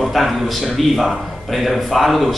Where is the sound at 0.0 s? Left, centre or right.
Centre.